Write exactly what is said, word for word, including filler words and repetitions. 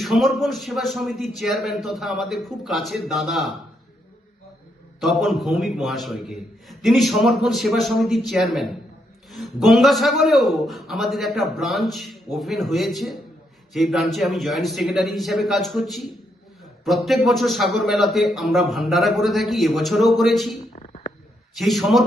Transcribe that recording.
সমর্পণ সেবা সমিতির চেয়ারম্যান তথা আমাদের খুব কাছের দাদা তপন ভৌমিক মহাশয়কে, তিনি সমর্পণ সেবা সমিতির চেয়ারম্যান। গঙ্গাসাগরেও আমাদের একটা ব্রাঞ্চ ওপেন হয়েছে, সেই ব্রাঞ্চে আমি জয়েন্ট সেক্রেটারি হিসেবে কাজ করছি। প্রত্যেক বছর সাগর মেলাতে আমরা ভান্ডারা করে থাকি, এবছরও করেছি। সেই সমর্পণ।